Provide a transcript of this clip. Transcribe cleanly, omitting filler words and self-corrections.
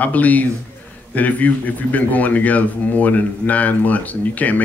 I believe that if you've been going together for more than 9 months and you can't make